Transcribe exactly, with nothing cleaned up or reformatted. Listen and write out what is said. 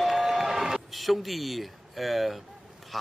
兄弟，呃。